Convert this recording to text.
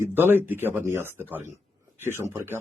বিদ্যালয়ের দিকে আবার নিয়ে আসতে পারেন, সে সম্পর্কে।